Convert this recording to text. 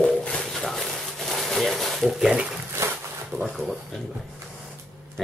Stuff. Yes, organic. That's what I call it, anyway.